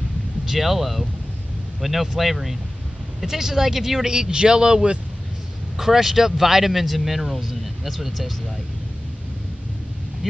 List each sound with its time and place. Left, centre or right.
0.5 s speech: centre
3.2 s speech: centre
4.1 s a man's voice: right
5.8 s speech: centre